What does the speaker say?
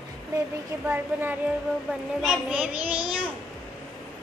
Baby के बाल बना रही हूँ और वो बनने वाले हैं। मैं बेबी नहीं हूँ।